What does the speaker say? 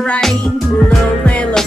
Right, you know what I'm saying? Little